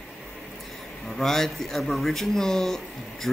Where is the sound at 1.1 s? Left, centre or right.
Centre.